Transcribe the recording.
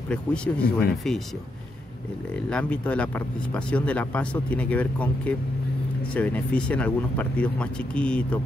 Prejuicios y sus beneficios. El ámbito de la participación de la PASO tiene que ver con que se benefician algunos partidos más chiquitos.